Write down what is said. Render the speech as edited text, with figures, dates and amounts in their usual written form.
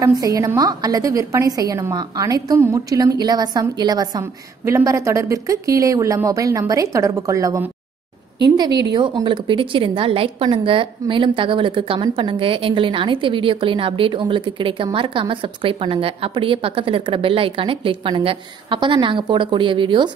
செய்யணுமா அல்லது விற்பனை செய்யணுமா? அனைத்தும் முற்றிலும் இலவசம் இலவசம். விளம்பர தொடர்பிற்கு கீழே உள்ள மொபைல் நம்பரை தொடர்பு கொள்ளவும். இந்த வீடியோ உங்களுக்கு பிடிச்சிருந்தா லைக் பண்ணுங்க. மேலும் தகவலுக்கு கமெண்ட் பண்ணுங்க. எங்களின் அனைத்து வீடியோக்களின் அப்டேட் உங்களுக்கு கிடைக்க மறக்காம சப்ஸ்கிரைப் பண்ணுங்க. அப்படியே பக்கத்தில் இருக்கிற பெல் ஐக்கானை கிளிக் பண்ணுங்க. அப்பதான் நாங்க போடக்கூடிய வீடியோஸ்.